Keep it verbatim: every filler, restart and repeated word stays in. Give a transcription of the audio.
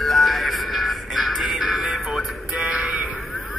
Life and didn't live for today.